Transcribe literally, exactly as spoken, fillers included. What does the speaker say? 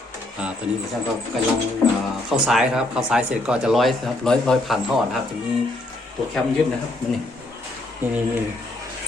อ่าตอนนี้ช่างก็กำลังอ่าเข้าสายนะครับ เข้าสายเสร็จก็จะร้อยนะครับร้อยร้อยผ่านท่อนะครับ จะมีตัวแคมยึดนะครับมันนี่ นี่นี่นี่